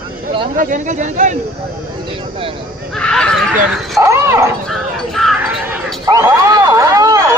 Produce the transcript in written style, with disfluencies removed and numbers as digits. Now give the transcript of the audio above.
ఆ! ఆహా!